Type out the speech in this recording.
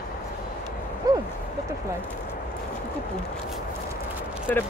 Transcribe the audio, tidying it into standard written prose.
Oh, butterfly. Kupu-kupu. So the